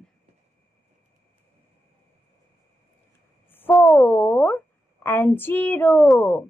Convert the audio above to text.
4 and 0.